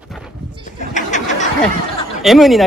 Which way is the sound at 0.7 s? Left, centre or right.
Left.